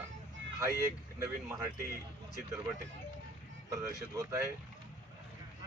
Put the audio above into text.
हा एक नवीन मराठी चित्रपट प्रदर्शित होत आहे.